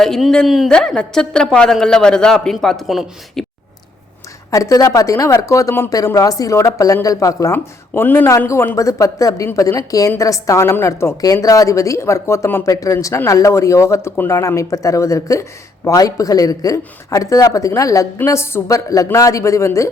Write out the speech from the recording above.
இந்தந்த நட்சத்திர பாதங்களில் வருதா அப்படின்னு பார்த்துக்கணும். அடுத்ததாக பார்த்தீங்கன்னா வர்க்கோத்தமம் பெறும் ராசிகளோட பலன்கள் பார்க்கலாம். 1, 4, 9, 10 அப்படின்னு பார்த்தீங்கன்னா கேந்திரஸ்தானம்னு அர்த்தம். கேந்திராதிபதி வர்க்கோத்தமம் பெற்றிருந்துச்சுன்னா நல்ல ஒரு யோகத்துக்கு உண்டான அமைப்பை தருவதற்கு வாய்ப்புகள் இருக்குது. அடுத்ததாக பார்த்தீங்கன்னா லக்ன சுபர், லக்னாதிபதி வந்து